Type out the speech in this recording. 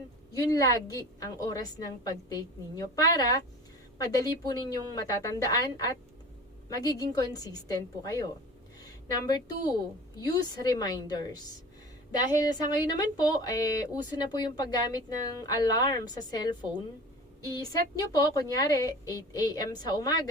Yun lagi ang oras ng pag-take ninyo para madali po ninyong matatandaan at magiging consistent po kayo. Number 2, use reminders. Dahil sa ngayon naman po, eh, uso na po yung paggamit ng alarm sa cellphone. I-set nyo po, kunyari, 8 a.m. sa umaga.